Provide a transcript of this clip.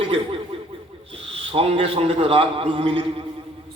সঙ্গে সঙ্গে তো রাগ রুক্মিণীর।